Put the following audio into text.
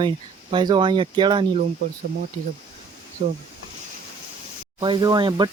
ભાઈ જો અહીંયા કેળાની લૂમ પડશે મોટી. જો ભાઈ, જો અહીંયા.